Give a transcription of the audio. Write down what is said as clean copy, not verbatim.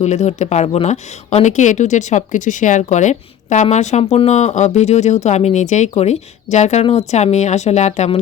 তুলে ধরতে পারবো না। অনেকে A to Z সব কিছু শেয়ার করে, তা আমার সম্পূর্ণ ভিডিও যেহেতু আমি নিজেই করি, যার কারণে হচ্ছে আমি আসলে আর তেমন।